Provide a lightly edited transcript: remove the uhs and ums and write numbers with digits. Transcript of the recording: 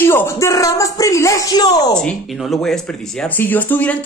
¡Derramas privilegio! Sí, y no lo voy a desperdiciar. Si yo estuviera en